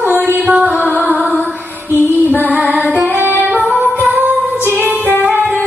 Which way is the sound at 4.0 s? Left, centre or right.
Right.